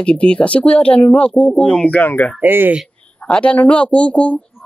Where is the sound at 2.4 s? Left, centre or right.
Right.